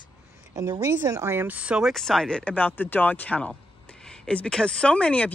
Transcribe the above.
And the reason I am so excited about the dog kennel is because so many of